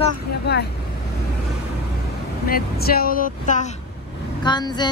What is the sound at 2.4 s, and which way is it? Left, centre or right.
A woman's voice, left.